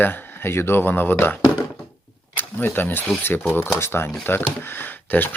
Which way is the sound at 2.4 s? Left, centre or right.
Left.